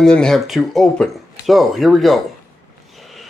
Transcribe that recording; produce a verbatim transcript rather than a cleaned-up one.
And then have two open. So here we go.